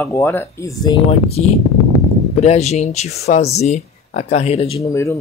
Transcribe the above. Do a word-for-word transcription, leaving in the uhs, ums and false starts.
Agora e venho aqui pra gente fazer a carreira de número.